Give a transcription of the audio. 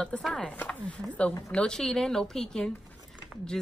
Up the sign. So no cheating, no peeking. Just